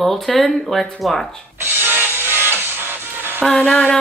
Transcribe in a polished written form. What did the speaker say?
Bolton. Let's watch.